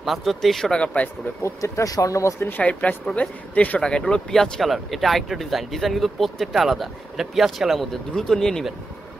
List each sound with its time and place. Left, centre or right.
0.0 s speech: centre
0.7 s speech: left
1.4 s speech: left
2.6 s speech: left
3.8 s speech: centre
4.3 s speech: centre
8.1 s speech: centre